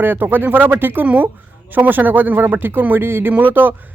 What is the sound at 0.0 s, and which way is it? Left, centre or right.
Speech, right.